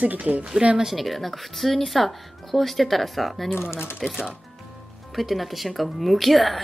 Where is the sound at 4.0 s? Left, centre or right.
Centre.